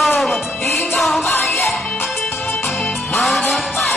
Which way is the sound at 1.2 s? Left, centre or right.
Left.